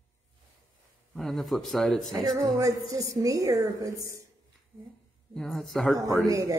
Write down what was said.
On the flip side, it's nice. I don't know if it's just me or if it's... You know, that's the hard part.